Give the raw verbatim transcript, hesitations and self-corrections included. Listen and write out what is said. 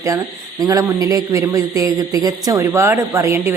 നിങ്ങളെ മുന്നിലേക്ക് വരുമ്പോൾ ഇത് തികച്ചും ഒരുപാട് പറയേണ്ടി.